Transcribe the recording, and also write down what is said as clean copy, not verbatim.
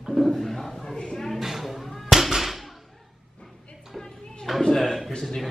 Did you watch the Christmas?